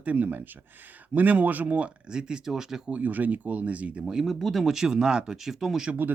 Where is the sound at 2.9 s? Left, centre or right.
Right.